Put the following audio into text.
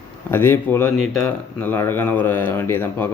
அதே போல் நீட்டாக நல்லா அழகான ஒரு வண்டியை தான் பார்க்க.